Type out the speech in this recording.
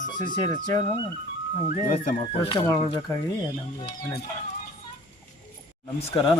CC ರಸ್ತೆಯನ್ನು ನಮಗೆ ವ್ಯವಸ್ಥೆ ಮಾಡಿಕೊಡ್ಬೇಕಾಗಿ ನಮಗೆ ವಿನಂತಿ. ನಮಸ್ಕಾರ.